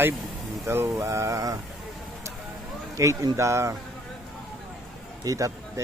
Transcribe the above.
Until 8 in the 8 at